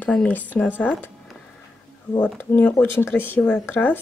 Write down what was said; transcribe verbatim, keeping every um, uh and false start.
Два месяца назад. Вот, у нее очень красивый окрас.